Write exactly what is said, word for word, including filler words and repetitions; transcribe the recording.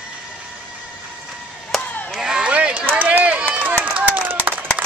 Yeah. Away, Christine!